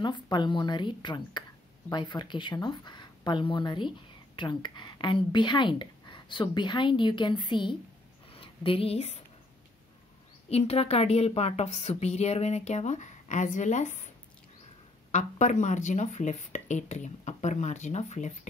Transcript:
Of pulmonary trunk, bifurcation of pulmonary trunk. And behind, so behind you can see there is intracardial part of superior vena cava as well as upper margin of left atrium, upper margin of left